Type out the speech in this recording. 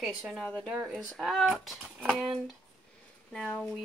Okay, so now the dart is out, and now we